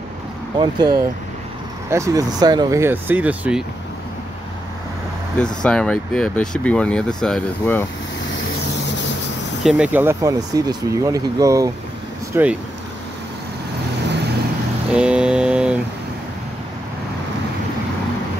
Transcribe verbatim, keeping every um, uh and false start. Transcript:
Onto, actually there's a sign over here, Cedar Street. There's a sign right there, but it should be one on the other side as well. You can't make your left on to Cedar Street. You only could go straight. And